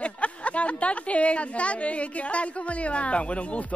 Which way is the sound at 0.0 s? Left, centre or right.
Left.